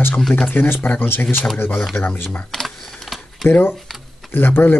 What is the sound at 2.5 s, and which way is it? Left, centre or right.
Typing, centre.